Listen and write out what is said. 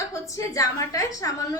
হচ্ছে জামাটায় সামান্য।